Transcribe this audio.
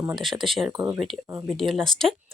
তোমাদের সাথে শেয়ার করবো ভিডিও লাস্টে।